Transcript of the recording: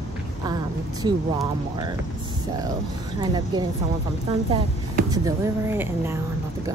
to Walmart. So I ended up getting someone from Thumbtack to deliver it, and now I'm about to go.